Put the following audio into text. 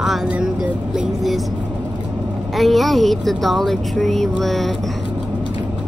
All them good places. I mean, I hate the Dollar Tree, but.